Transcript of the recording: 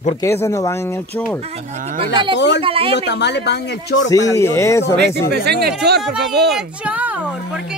Porque esas no van en el short. Ay, no, es que el atol y los tamales van en el chorro. Sí, eso. Ve si pensé en el short, por favor. El short, porque